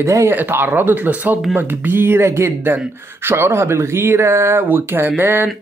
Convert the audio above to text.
البداية اتعرضت لصدمة كبيرة جدا، شعورها بالغيرة وكمان.